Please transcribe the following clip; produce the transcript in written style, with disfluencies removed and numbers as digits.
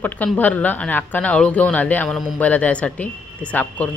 पटकन भरलं आणि अक्कांना अळू घेऊन आले आम्हाला मुंबईला जायसाठी. ते साफ करून.